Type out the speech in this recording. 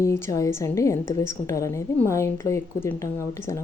Choice అండి, ఎంత వేసుకుంటారు అనేది. మా ఇంట్లో ఎక్కువ తింటాం కాబట్టి.